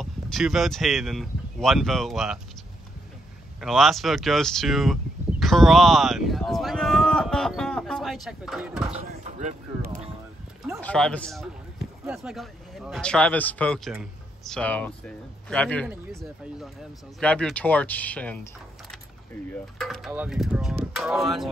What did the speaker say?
2 votes Hayden, 1 vote left. And the last vote goes to Karan. Yeah, that's why I checked with you to make sure. Rip Karan. No, Travis. Yeah, that's why I got him. Tribe has spoken. So grab your. Gonna use it if I use it on him. So grab your torch and. Here you go. I love you, Karan. Karan.